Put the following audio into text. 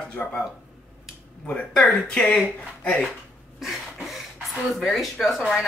Drop out with a 30K. Hey. School is very stressful right now.